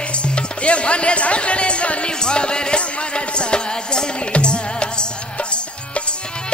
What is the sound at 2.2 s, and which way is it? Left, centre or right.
Music, left.